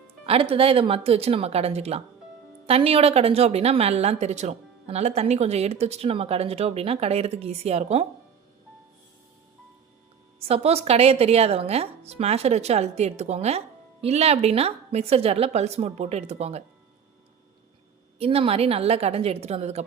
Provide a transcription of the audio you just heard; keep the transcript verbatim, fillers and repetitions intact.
அடுத்ததாக இதை மத்து வச்சு நம்ம கடைஞ்சிக்கலாம். தண்ணியோட கடைஞ்சோம் அப்படின்னா மேலெலாம் தெரிச்சிரும். அதனால் தண்ணி கொஞ்சம் எடுத்து வச்சுட்டு நம்ம கடைஞ்சிட்டோம் அப்படின்னா கடையிறதுக்கு ஈஸியாக இருக்கும். சப்போஸ் கடைய தெரியாதவங்க ஸ்மாஷர் வச்சு அழுத்தி எடுத்துக்கோங்க. இல்லை அப்படின்னா மிக்சர் ஜாரில் பல்ஸ் மோட் போட்டு எடுத்துக்கோங்க. இந்த மாதிரி நல்லா கடைஞ்சி எடுத்துகிட்டு வந்ததுக்கப்புறம்.